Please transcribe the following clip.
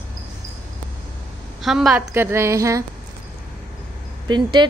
हम बात कर रहे हैं प्रिंटेड।